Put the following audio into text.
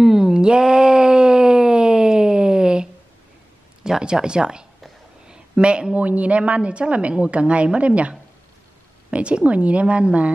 Yeah. Giỏi, giỏi, giỏi. Mẹ ngồi nhìn em ăn thì chắc là mẹ ngồi cả ngày mất em nhỉ? Mẹ thích ngồi nhìn em ăn mà.